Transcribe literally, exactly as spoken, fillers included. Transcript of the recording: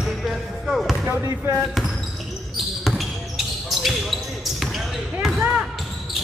Defense, let's go. Let's go defense. Hands up.